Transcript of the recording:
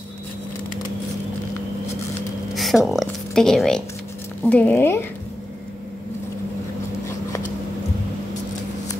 So let's stick it right there.